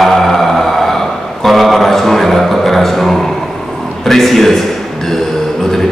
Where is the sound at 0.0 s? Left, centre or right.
Centre.